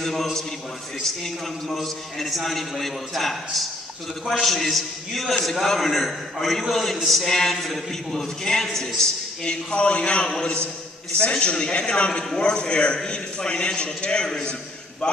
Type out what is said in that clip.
The most, people on fixed income the most, and it's not even labeled a tax. So the question is, you as a governor, are you willing to stand for the people of Kansas in calling out what is essentially economic warfare, even financial terrorism, by